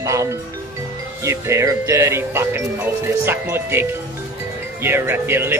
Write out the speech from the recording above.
Mum. You pair of dirty fucking moles, now suck my dick. You wrap your lip.